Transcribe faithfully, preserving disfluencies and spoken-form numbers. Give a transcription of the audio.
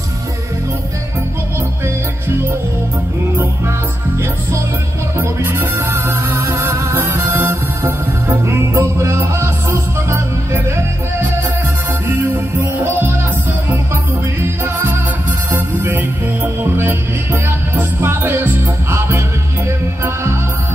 Cielo tengo por techo, no más el sol por cobija. Dos brazos para mantenerte y un corazón para tu vida. Ve y corre y dile a tus padres a ver quién da.